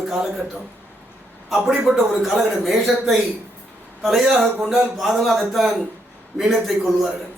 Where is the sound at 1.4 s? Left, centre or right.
Centre.